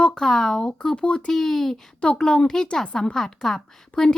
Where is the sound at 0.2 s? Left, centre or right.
Centre.